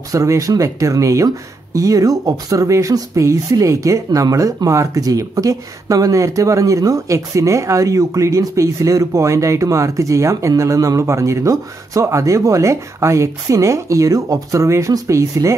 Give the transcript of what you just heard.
Observation വെക്ടറിനെയും ഈ ഒരു observation സ്പേസിലേക്ക് നമ്മൾ മാർക്ക് ചെയ്യും. ഓക്കെ, നമ്മൾ നേരത്തെ പറഞ്ഞിരുന്നു എക്സിനെ ആ ഒരു യൂക്ലിഡിയൻ സ്പേസിലെ ഒരു പോയിന്റ് ആയിട്ട് മാർക്ക് ചെയ്യാം എന്നുള്ളത് നമ്മൾ പറഞ്ഞിരുന്നു. സോ അതേപോലെ ആ എക്സിനെ ഈ ഒരു ഒബ്സർവേഷൻ സ്പേസിലെ